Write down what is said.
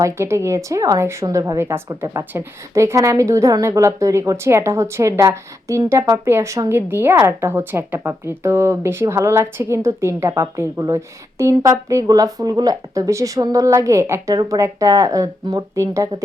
কেটে গিয়েছে, অনেক সুন্দরভাবে কাজ করতে পারছেন। তো এখানে আমি দুই ধরনের গোলাপ তৈরি করছি। এটা হচ্ছে তিনটা পাপড়ি একসঙ্গে দিয়ে আর একটা হচ্ছে একটা পাপড়ি। তো বেশি ভালো লাগছে কিন্তু তিনটা পাপড়িগুলোই। তিন পাপড়ি গোলাপ ফুলগুলো এত বেশি সুন্দর লাগে, একটার উপর একটা, মোট তিনটা।